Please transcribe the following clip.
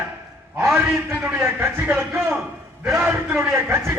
ஆரியத்தினுடைய கட்சிகளுக்கும் திராவிடத்தினுடைய கட்சிகளுக்கும்.